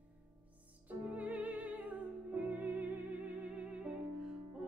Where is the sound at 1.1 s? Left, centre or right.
Centre.